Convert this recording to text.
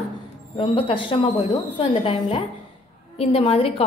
ரொம்ப கஷ்டமாக போயிடும். ஸோ அந்த டைமில் இந்த மாதிரி.